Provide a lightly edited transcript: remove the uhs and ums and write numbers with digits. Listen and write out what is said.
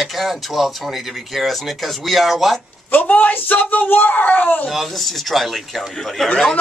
On 1220 WKRS, Nick, because we are what? The voice of the world! No, let's just try Lake County, buddy, all right?